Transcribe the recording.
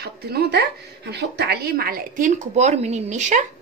حطيناه ده هنحط عليه معلقتين كبار من النشا.